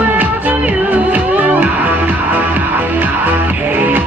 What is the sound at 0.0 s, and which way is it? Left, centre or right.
Music, right.